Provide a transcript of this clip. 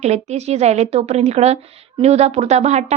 ते शिजायले तोपर्यंत इकडं निवदापुरता भात.